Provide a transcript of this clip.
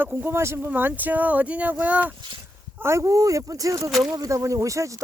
궁금하신 분 많죠? 어디냐고요? 아이고 예쁜 채소도 영업이다 보니 오셔야지.